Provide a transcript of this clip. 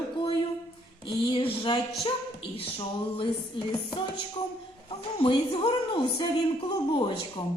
Рукою. Їжачок ішов лісочком, вмить згорнувся він клубочком.